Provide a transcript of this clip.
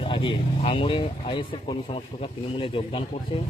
আগে ভাঙড়ে আইএসএফ কর্মী সমর্থকরা তৃণমূলে যোগদান করছে।